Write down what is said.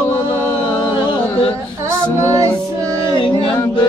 Алай сыннганды.